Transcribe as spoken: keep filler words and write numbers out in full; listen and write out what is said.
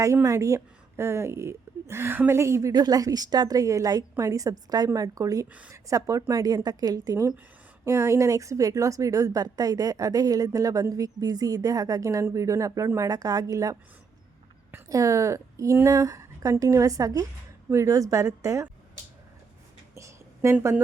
Try ಮಾಡಿ. ಆಮೇಲೆ ಈ ವಿಡಿಯೋ ಲೈವ್ ಇಷ್ಟ ಆದರೆ ಲೈಕ್ ಮಾಡಿ, ಸಬ್ಸ್ಕ್ರೈಬ್ ಮಾಡ್ಕೊಳ್ಳಿ, ಸಪೋರ್ಟ್ ಮಾಡಿ ಅಂತ ಕೇಳ್ತೀನಿ. ಇನ್ನು next weight loss videos ಬರ್ತಾ ಇದೆ. ಅದೇ ಹೇಳಿದ್ನೆಲ್ಲ, ಒಂದು ವೀಕ್ ಬ್ಯುಸಿ ಇದೆ, ಹಾಗಾಗಿ ನಾನು ವೀಡಿಯೋನ ಅಪ್ಲೋಡ್ ಮಾಡೋಕ್ಕಾಗಿಲ್ಲ. ಇನ್ನು ಕಂಟಿನ್ಯೂಯಸ್ ಆಗಿ ವೀಡಿಯೋಸ್ ಬರುತ್ತೆ. ನಾನು ಬಂದು.